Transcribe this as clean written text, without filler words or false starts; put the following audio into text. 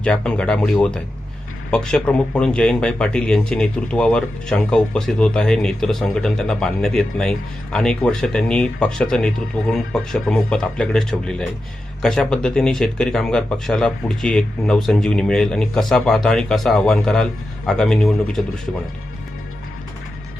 ज्या पण घडामोडी होत आहेत, पक्षप्रमुख म्हणून जयंतभाई पाटील यांच्या नेतृत्वावर शंका उपस्थित होत आहे. नेतृत्व संघटन त्यांना बांधण्यात येत नाही. अनेक वर्ष त्यांनी पक्षाचं नेतृत्व करून पक्षप्रमुखपद आपल्याकडेच ठेवलेलं आहे. कशा पद्धतीने शेतकरी कामगार पक्षाला पुढची एक नवसंजीवनी मिळेल आणि कसा पाहता आणि कसा आव्हान कराल आगामी निवडणुकीच्या दृष्टिकोनातून?